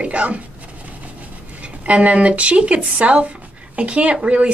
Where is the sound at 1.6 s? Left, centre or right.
Right.